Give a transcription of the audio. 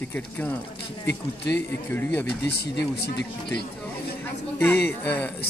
Quelqu'un qui écoutait et que lui avait décidé aussi d'écouter. Et